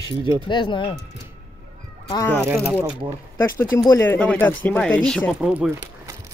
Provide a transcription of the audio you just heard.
Идет. Да, я знаю. А, да, реально автобор. Так что, тем более, ребят, давай там снимай, я еще попробую.